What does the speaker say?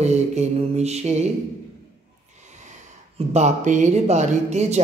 হয়ে গেনু মিশে। বাপের বাড়িতে।